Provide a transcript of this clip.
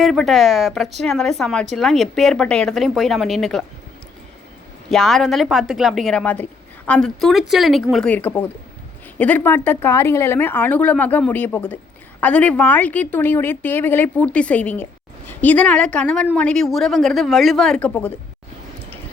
எப்பேற்பட்ட பிரச்சனையாக இருந்தாலும் சமாளிச்சிடலாம், எப்பேற்பட்ட இடத்துலையும் போய் நம்ம நின்றுக்கலாம், யார் வந்தாலும் பார்த்துக்கலாம் அப்படிங்கிற மாதிரி அந்த துணிச்சல் இன்னைக்கு உங்களுக்கு இருக்க போகுது. எதிர்பார்த்த காரியங்கள் எல்லாமே அனுகூலமாக முடிய போகுது. அதனுடைய வாழ்க்கை துணையுடைய தேவைகளை பூர்த்தி செய்வீங்க. இதனால் கணவன் மனைவி உறவுங்கிறது வலுவாக இருக்க போகுது.